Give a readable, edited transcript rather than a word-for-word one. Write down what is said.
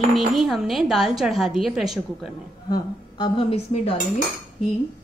में ही हमने दाल चढ़ा दी है प्रेशर कुकर में। हाँ, अब हम इसमें डालेंगे हींग।